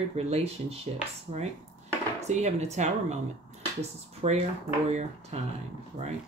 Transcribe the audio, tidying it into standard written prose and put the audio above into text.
Relationships, right? So you're having a tower moment. This is prayer warrior time, right?